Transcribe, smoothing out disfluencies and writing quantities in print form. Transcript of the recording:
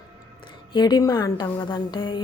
Oedema అంటాం కదా, అంటే.